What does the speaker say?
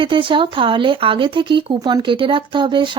যেতে চাও তাহলে আগে থেকেই কুপন কেটে রাখতে হবে।